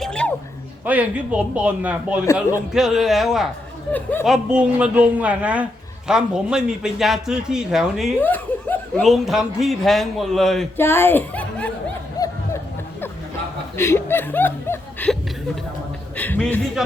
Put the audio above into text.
เพราะอย่างที่ผมบ่นนะบ่นกับลุงเที่ยวที่แล้วอ่ะ ว่าบุงมาลุงอ่ะนะทำผมไม่มีปัญญาซื้อที่แถวนี้ ลุงทำที่แพงหมดเลย ใช่ มีที่จะ